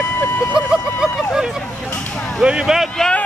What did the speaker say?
Look at that.